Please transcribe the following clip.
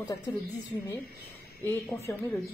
Contacté le 18 mai et confirmé le